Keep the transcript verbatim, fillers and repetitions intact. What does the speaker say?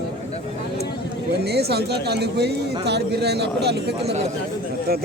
కొన్ని సంసారం అల్లిపోయి తాడు బిర్ర అయినప్పుడు అల్లిపోయి కింద పడతాయి.